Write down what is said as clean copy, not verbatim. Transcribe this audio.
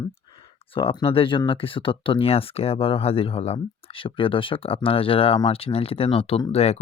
So আপনাদের জন্য কিছু তথ্য নিয়ে আজকে আবারও হাজির হলাম। সুপ্রিয় দর্শক, আপনারা যারা আমার চ্যানেলটিতে নতুন, দয়া